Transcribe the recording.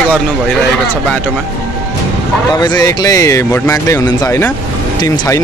गर्नु भइरहेको छ बाटोमा। तपाईँ चाहिँ एक्लै भोट माग्दै हुनुहुन्छ होइन? टिम छैन।